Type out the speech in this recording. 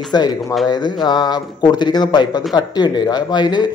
ആയിരിക്കും. അതായത് കൊടുത്തിരിക്കുന്ന പൈപ്പ് അത് കട്ട് ചെയ്യേണ്ടി വരും. അപ്പോൾ അതിന്